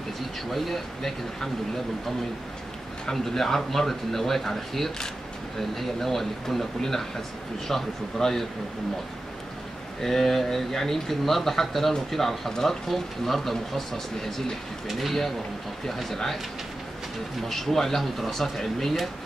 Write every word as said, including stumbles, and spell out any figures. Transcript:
تزيد شوية، لكن الحمد لله بنطمن، الحمد لله مرت النواة على خير، اللي هي النواة اللي كنا كلنا في شهر فبراير الماضي. يعني يمكن النهارده حتى لا نطيل على حضراتكم، النهارده مخصص لهذه الاحتفالية وهو توقيع هذا العقد، مشروع له دراسات علمية.